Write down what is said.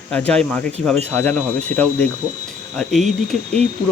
যাই মাকে কীভাবে সাজানো হবে সেটাও দেখবো। আর এই দিকের এই পুরো।